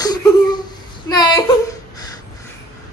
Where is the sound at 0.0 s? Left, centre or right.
Centre.